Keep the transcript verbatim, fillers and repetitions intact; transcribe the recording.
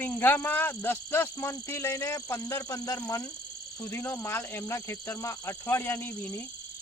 વીંઘામાં દસ દસ મણથી લઈને પંદર પંદર મણ સુધીનો માલ એમના ખેતરમાં અઠવાડિયાની વીણી.